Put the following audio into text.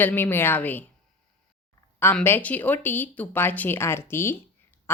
जन्मी मिळावे. आंब्याची ओटी तुपाची आरती.